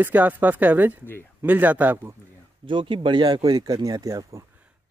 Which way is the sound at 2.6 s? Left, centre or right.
Right.